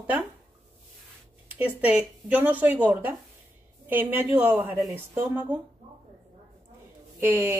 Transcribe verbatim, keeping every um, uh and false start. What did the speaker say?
Este, yo no soy gorda, eh, me ayudó a bajar el estómago. Eh,